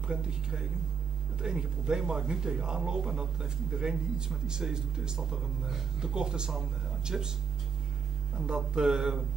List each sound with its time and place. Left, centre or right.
0.1 s a man's voice: centre
8.5 s a man's voice: centre